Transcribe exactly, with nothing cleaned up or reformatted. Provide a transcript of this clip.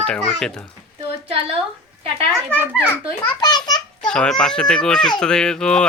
টাকা আমাকে দাও। তো চলো টাটা, এ পর্যন্তই। সবাই পাশে থেকো, সুস্থ থেকো।